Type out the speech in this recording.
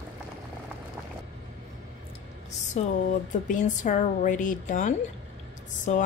So the beans are already done. So